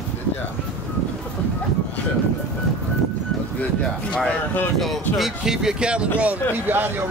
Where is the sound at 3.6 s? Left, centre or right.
Centre.